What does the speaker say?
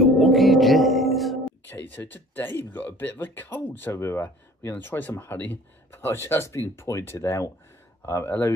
Wonky J's. Okay, so today we've got a bit of a cold, so we're going to try some honey, but I've just been pointed out. Hello,